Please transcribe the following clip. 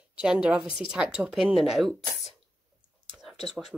Gender obviously typed up in the notes. So I've just washed my